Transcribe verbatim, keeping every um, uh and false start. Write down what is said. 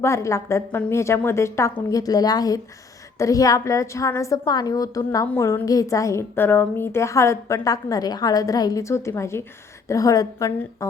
भारी लागतात, पण मी ह्याच्यामध्येच टाकून घेतलेल्या आहेत. तर हे आपल्याला छान असं पाणी ओतून ना मळून घ्यायचं आहे. तर मी ते हळद पण टाकणार आहे, हळद राहिलीच होती माझी, तर हळद पण.